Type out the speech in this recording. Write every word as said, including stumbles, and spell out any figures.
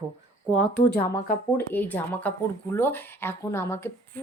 কত জামা কাপড়, এই জামা কাপড়গুলো এখন আমাকে।